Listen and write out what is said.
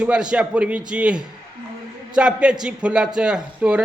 वर्षापूर्वीची चाफ्याची फुलाचं तोरण.